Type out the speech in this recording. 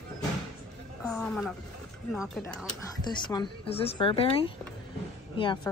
Oh, I'm gonna knock it down. This one. Is this Burberry? Yeah, for